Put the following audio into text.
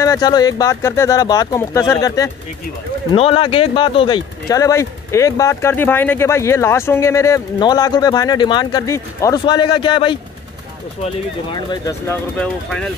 चलो एक बात करते हैं, ज़रा बात को मुख्तसर करते हैं। 9 लाख एक बात हो गई। चले भाई एक बात कर दी भाई ने कि भाई ये लास्ट होंगे मेरे, 9 लाख रुपए भाई ने डिमांड कर दी। और उस वाले का क्या है भाई? उस वाले की डिमांड भाई 10 लाख रुपए, वो फाइनल।